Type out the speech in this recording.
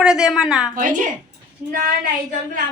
করে দে মানা। হয়নি? না না, এই জলগুলো।